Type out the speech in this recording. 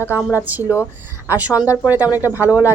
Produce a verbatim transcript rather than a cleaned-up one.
কামড়াচ্ছিল। আর সন্ধ্যার পরে তেমন একটা ভালো লাগে।